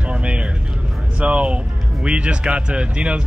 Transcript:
Tormator. So we just got to Dino's.